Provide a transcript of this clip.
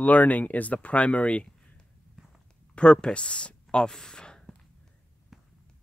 Learning is the primary purpose of.